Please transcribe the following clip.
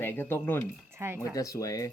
สงจะตกนุ่น ใช่ค่ะ มันจะสวย